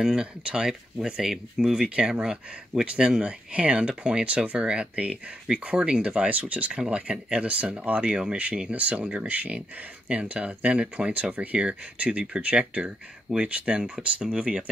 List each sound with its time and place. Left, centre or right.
0.0 s speech: centre
2.0 s speech: right
6.0 s speech: right
6.7 s speech: right
8.6 s speech: right
12.5 s speech: right